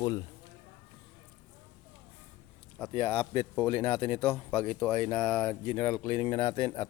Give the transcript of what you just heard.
At i-update po ulit natin ito pag ito ay na general cleaning na natin at